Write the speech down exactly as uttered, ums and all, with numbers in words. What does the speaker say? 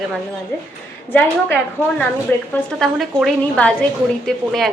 মাঝে মাঝে। যাই হোক, এখন আমি ব্রেকফাস্টটা তাহলে করে নিই। বাজে ঘড়িতে পৌনে।